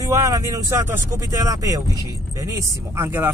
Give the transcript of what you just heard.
Marijuana viene usato a scopi terapeutici, benissimo, anche la